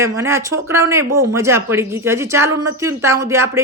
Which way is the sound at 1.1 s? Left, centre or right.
Right.